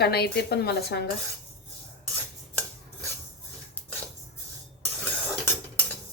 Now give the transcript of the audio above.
का नाही ते पण मला सांगा.